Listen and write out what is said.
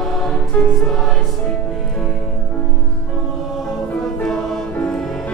Mountains lie sleeping over the